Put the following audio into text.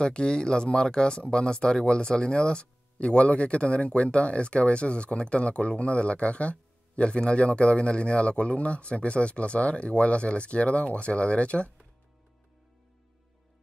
Aquí las marcas van a estar igual desalineadas. Igual lo que hay que tener en cuenta es que a veces desconectan la columna de la caja y al final ya no queda bien alineada la columna, se empieza a desplazar igual hacia la izquierda o hacia la derecha.